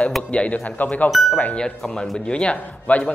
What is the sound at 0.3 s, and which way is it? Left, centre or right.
A man's voice, left.